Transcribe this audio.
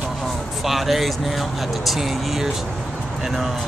5 days now after 10 years, and.